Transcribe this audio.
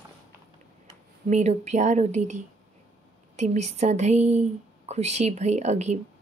मेरो प्यारो दिदी, तिमी सधैँ खुसी भई अघि।